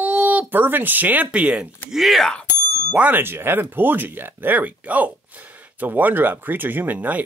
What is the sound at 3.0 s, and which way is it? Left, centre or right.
Speech, right.